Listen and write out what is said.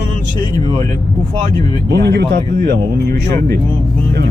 Şeyi gibi böyle ufağı gibi. yani bana Bunun gibi tatlı değil ama bunun gibi şirin Yok, değil. Bunun Değil mi?